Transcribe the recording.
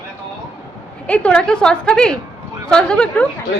এই তোরা কেউ সস খাবি? সস দেবো একটু?